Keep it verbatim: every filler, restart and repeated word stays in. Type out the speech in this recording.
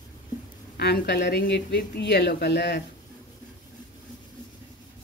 I am coloring it with yellow color.